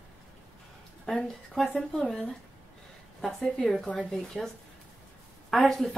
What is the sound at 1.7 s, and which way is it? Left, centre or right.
Speech, centre.